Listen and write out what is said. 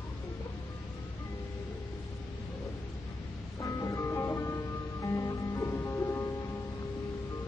(no speech)